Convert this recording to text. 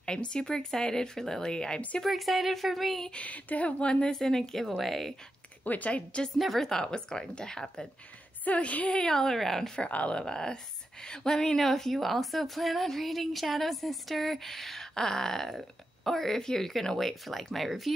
I'm super excited for Lily. I'm super excited for me to have won this in a giveaway, which I just never thought was going to happen. So yay all around for all of us. Let me know if you also plan on reading Shadowsister, or if you're gonna wait for like my review.